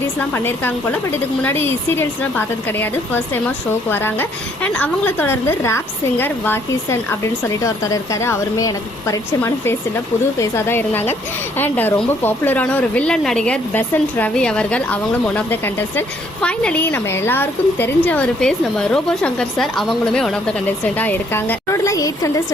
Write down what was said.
சீரீஸ்லாம் பண்ணியிருக்காங்க போல. பட் இதுக்கு முன்னாடி சீரியல்ஸ்லாம் பார்த்தது கிடையாது. ஃபர்ஸ்ட் டைமாக ஷோக்கு வராங்க. அண்ட் அவங்கள தொடர்ந்து ரேப் சிங்கர் வாகிசன் அப்படின்னு சொல்லிட்டு ஒருத்தர் இருக்காரு. அவருமே எனக்கு பரிச்சயமான ஃபேஸ் இல்லை, புது ஃபேஸாக தான் இருந்தாங்க. அண்ட் ரொம்ப பாப்புலரான ஒரு வில்லன் நடிகர் பெசன்ட் ரவி அவர்கள், அவங்களும் one of the contestant. Finally நம்ம எல்லாருக்கும் தெரிஞ்ச ஒரு ஃபேஸ் நம்ம ரோபோ சங்கர் சார், அவங்களுமே one of the கண்டஸ்டண்ட்டாக இருக்காங்க. டோட்டலாக 8 கண்டஸ்டன்ட்.